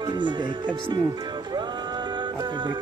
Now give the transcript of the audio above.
Kini mo Cubs, no? Happy birthday.